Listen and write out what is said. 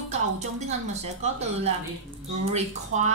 Cầu trong tiếng Anh mình sẽ có từ là require.